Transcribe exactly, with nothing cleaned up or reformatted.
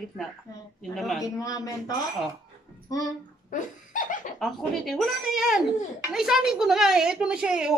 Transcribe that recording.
Gitna. Yung laman. Alogin mo nga, Mento. Oh. Hmm. Ang kulit eh. Wala na yan. Naisalin ko na nga eh. Ito na siya eh. Oh.